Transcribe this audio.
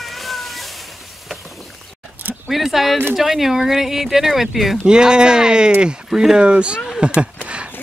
We decided to join you and we're going to eat dinner with you. Yay! Burritos!